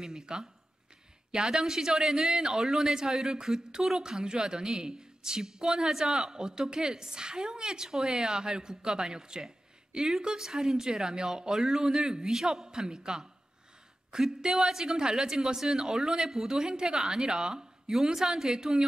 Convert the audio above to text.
입니까? 야당 시절에는 언론의 자유를 그토록 강조하더니 집권하자 어떻게 사형에 처해야 할 국가반역죄, 1급 살인죄라며 언론을 위협합니까? 그때와 지금 달라진 것은 언론의 보도 행태가 아니라 용산 대통령